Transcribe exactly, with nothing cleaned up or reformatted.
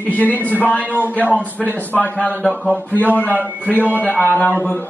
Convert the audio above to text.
If you're into vinyl, get on spirit of spike island dot com, pre-order, pre-order our album.